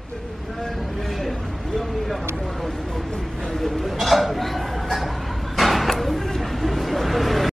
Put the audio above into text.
지난주에 이영민이랑 방송하다가 엄청 비슷했는데 오늘은.